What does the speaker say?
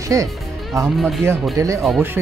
এসে আহমদিয়া হোটেলে অবশ্যই।